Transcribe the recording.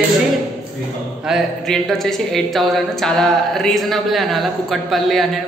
Rent వచ్చేసి 8,000, చాలా reasonable అనాల. Kukatpally అనేది.